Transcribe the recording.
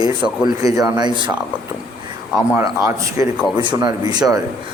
সকলকে জানাই স্বাগতম। আমার আজকের গবেষণার বিষয়।